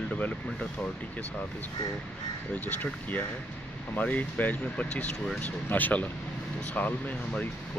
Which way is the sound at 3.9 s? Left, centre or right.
Left.